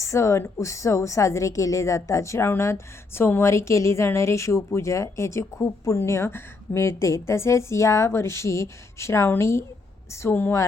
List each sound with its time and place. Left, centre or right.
0.0 s a woman's voice: left
10.2 s a woman's voice: left